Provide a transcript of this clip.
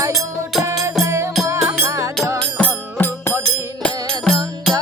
উঠে যে মহাজন, অল্প দিনে।